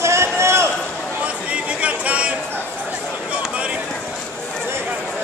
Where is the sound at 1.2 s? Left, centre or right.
Right.